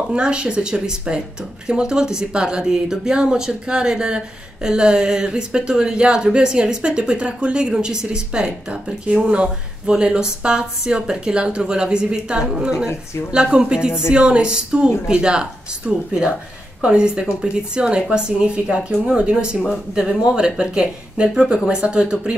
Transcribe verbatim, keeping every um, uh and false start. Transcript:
Nasce se c'è rispetto, perché molte volte si parla di dobbiamo cercare il, il, il rispetto per gli altri, dobbiamo insegnare il rispetto e poi tra colleghi non ci si rispetta, perché uno vuole lo spazio, perché l'altro vuole la visibilità. La competizione, la competizione stupida, stupida. Qua non esiste competizione, qua significa che ognuno di noi si mu- deve muovere perché nel proprio, come è stato detto prima,